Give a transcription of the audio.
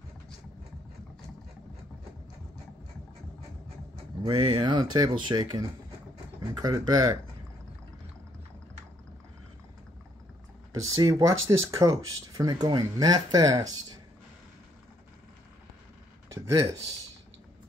Way now the table's shaking. And cut it back. But see, watch this coast from it going that fast to this.